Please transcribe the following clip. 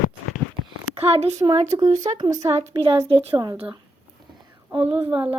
Kardeşim, artık uyusak mı? Saat biraz geç oldu. Olur valla.